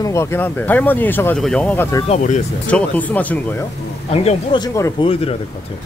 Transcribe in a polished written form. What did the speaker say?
것 같긴 한데 할머니이셔가지고 영어가 될까 모르겠어요. 저거 도수 맞추는 거예요? 안경 부러진 거를 보여드려야 될 것 같아요.